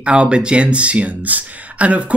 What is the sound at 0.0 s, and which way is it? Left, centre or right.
Speech, centre.